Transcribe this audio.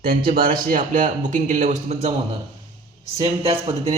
त्यांचे 1200 आपल्या बुकिंग केलेल्या वस्तूमध्ये जमा होणार. सेम त्याच पद्धतीने.